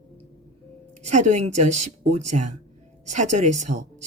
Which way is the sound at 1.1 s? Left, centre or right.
Right.